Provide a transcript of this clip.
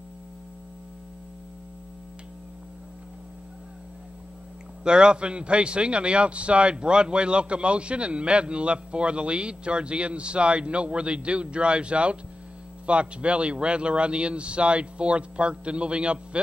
They're up and pacing on the outside, Broadway Locomotion and Madden left for the lead. Towards the inside, Noteworthy Dude drives out. Fox Valley Rattler on the inside, fourth, parked and moving up fifth.